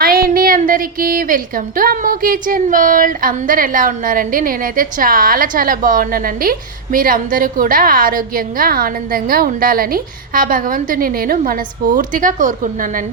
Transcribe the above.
Hi అండి అందరికీ, welcome to Ammu kitchen world. అందరు ఎలా ఉన్నారండి? నేనైతే చాలా చాలా బాగున్నానండి. మీరందరూ కూడా ఆరోగ్యంగా ఆనందంగా ఉండాలని ఆ భగవంతుని నేను మనస్ఫూర్తిగా కోరుకుంటున్నానండి.